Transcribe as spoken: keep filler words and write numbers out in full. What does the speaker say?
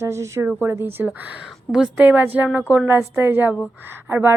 শুরু করে দিয়েছিল, বুঝতেই পারছিলাম না কোন রাস্তায় যাব। আর।